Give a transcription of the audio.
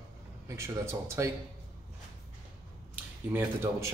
Make sure that's all tight. You may have to double check.